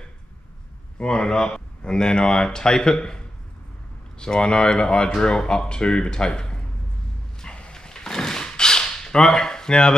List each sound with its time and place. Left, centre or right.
0.9 s speech: left
4.2 s speech: left
7.4 s a sound: left
7.7 s drawer open or close: left